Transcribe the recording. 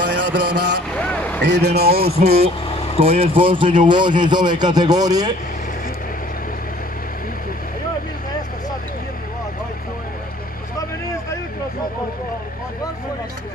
Jadrana ide na osmu, to je posljednju vožnju iz ove kategorije. Šta me niste jutros?